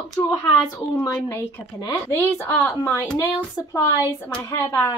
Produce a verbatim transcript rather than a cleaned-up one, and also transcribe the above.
Top drawer has all my makeup in it. These are my nail supplies, my hairband.